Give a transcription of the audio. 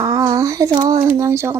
해서 그냥 제가.